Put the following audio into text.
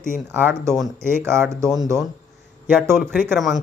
3821822 या toll free क्रमांक.